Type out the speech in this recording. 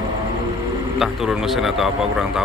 Entah turun mesin atau apa kurang tahu.